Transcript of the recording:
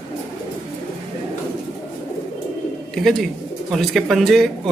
ठीक है जी। और इसके पंजे।